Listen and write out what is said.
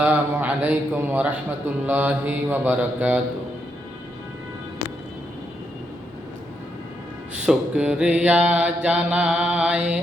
আসসালামু আলাইকুম ওয়া রাহমাতুল্লাহি ওয়া বারাকাতুহু। শুকরিয়া জানাই।